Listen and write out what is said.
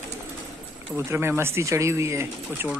कबूतरों में मस्ती चढ़ी हुई है, कुछ उड़।